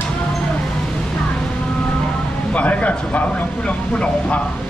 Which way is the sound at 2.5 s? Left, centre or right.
Left.